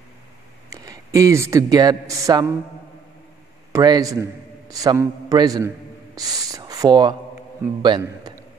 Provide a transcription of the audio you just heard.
Is to get some presents for Ben.